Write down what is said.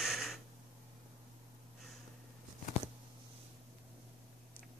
(no speech)